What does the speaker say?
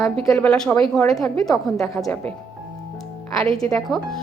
বিকেলবেলা সবাই ঘরে থাকবে, তখন দেখা যাবে। আর এই যে দেখো।